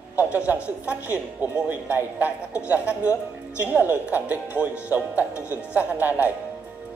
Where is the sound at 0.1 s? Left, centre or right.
Right.